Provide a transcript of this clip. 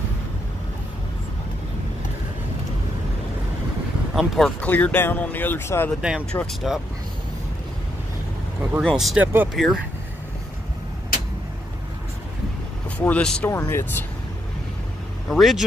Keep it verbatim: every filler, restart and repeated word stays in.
I'm parked clear down on the other side of the damn truck stop. But we're gonna step up here before this storm hits. Originally,